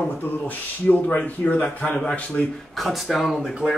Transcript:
With the little shield right here that kind of actually cuts down on the glare.